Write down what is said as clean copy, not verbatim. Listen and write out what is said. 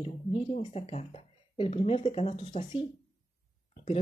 Miren esta carta. El primer decanato está así, pero